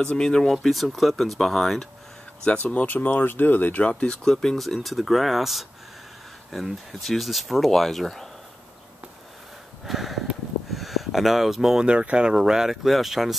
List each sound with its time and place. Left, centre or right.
0.0 s speech: centre
2.4 s speech: left
3.9 s speech: centre
4.6 s speech: centre
9.8 s snort: centre
10.7 s speech: centre
11.9 s speech: right; by 13.4 s centre